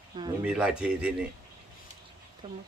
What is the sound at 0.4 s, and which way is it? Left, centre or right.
Speech, centre.